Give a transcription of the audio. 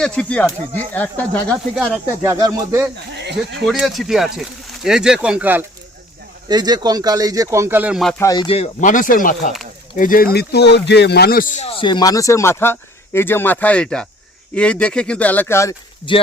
ছিটিয়ে আছে, যে একটা জায়গা থেকে আর একটা জায়গার মধ্যে যে ছড়িয়ে ছিটিয়ে আছে। এই যে কঙ্কাল, এই যে কঙ্কাল, এই যে কঙ্কালের মাথা, এই যে মানুষের মাথা, এই যে মৃত্যু যে মানুষ, সে মানুষের মাথা, এই যে মাথা, এটা এই দেখে কিন্তু এলাকার যে।